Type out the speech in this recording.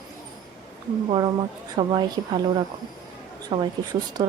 বড় মা সবাইকে ভালো রাখুক, সবাইকে সুস্থ।